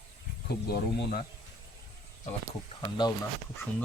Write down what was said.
খুব গরমও না, আবার খুব ঠান্ডাও না, খুব সুন্দর।